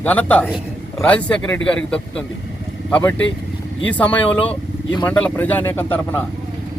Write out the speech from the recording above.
ఘనత రాజశేఖర రెడ్డి గారికి దక్కుతుంది. కాబట్టి ఈ సమయంలో ఈ మండల ప్రజానీకం తరపున